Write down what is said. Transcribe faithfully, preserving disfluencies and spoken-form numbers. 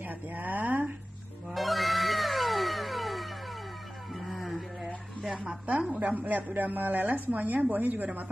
Lihat ya. Wow. Nah, udah matang, udah lihat udah meleleh semuanya, bawahnya juga udah matang.